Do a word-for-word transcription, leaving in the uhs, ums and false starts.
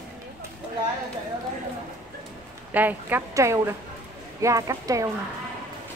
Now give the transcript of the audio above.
Đây, cáp treo nè, ga cáp treo nè.